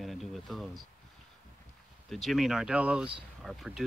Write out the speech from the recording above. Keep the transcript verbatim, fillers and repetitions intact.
Gonna do with those? The Jimmy Nardellos are producing.